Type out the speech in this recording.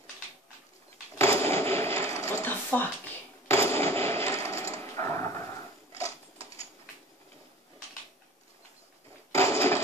What the fuck?